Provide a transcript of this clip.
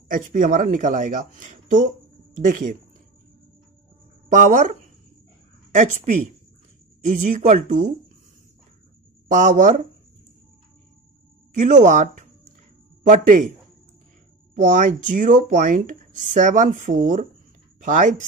HP हमारा निकल आएगा। तो देखिए power HP is equal to power kilowatt बटे 0.7456।